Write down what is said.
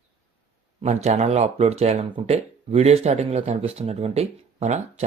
మన ఛానల్లో అప్లోడ్ చేయాలనుకుంటే వీడియో స్టార్టింగ్లో కనిపిస్తున్నటువంటి మన